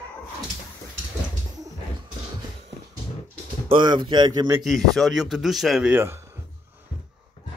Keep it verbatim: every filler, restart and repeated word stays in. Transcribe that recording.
Oh, even kijken, Mickey. Zou die op de douche zijn weer?